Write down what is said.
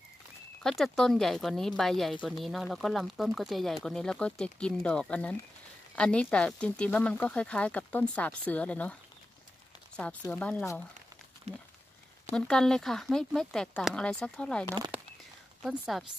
เขาจะต้นใหญ่กว่านี้ใบใหญ่กว่านี้เนาะแล้วก็ลำต้นก็จะใหญ่กว่านี้แล้วก็จะกินดอกอันนั้น อันนี้แต่จริงๆแล้วมันก็คล้ายๆกับต้นสาบเสือเลยเนาะ สาบเสือบ้านเรา เนี่ย เหมือนกันเลยค่ะไม่แตกต่างอะไรสักเท่าไหร่เนาะ ต้นสาบ